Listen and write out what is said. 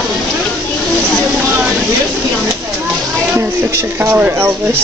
Here, fix your collar, Elvis.